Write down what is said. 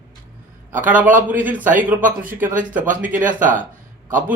आखाडा बाळापूर येथील साई कृपा कृषी केंद्राची तपासणी केली असता कापूस.